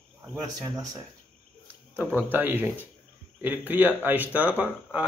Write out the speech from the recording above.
Agora sim vai dar certo. Então pronto, tá aí, gente. Ele cria a estampa.